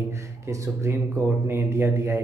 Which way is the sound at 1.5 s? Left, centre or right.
Right.